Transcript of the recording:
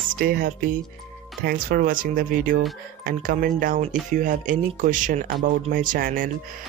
Stay happy. Thanks for watching the video, and comment down if you have any question about my channel.